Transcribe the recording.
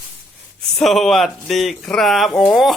สวัสดีครับ โอ้